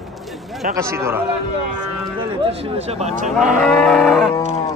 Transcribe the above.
Чанд қаши дорад?